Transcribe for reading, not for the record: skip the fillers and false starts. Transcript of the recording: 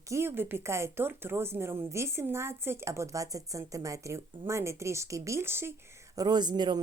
Випікаю торт розміром 18 або 20 см. В мене трішки більший, розміром.